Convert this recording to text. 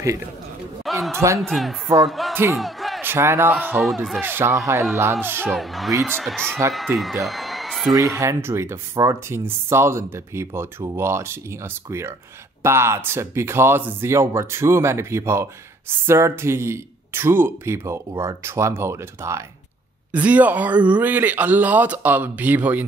In 2014, China held the Shanghai Land Show, which attracted 314,000 people to watch in a square. But because there were too many people, 32 people were trampled to die. There are really a lot of people in